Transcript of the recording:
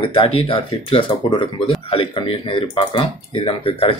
38 R 50 support எடுக்கும்போது நாளைக்கு continuation எதிர்பார்க்கலாம். இது நமக்கு கரெக்ட்.